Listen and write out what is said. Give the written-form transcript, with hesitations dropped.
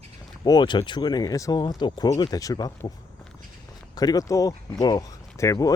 뭐 저축은행에서 또 9억을 대출받고, 그리고 또 뭐 대부.